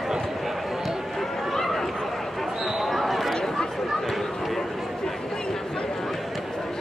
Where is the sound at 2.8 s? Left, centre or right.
Centre.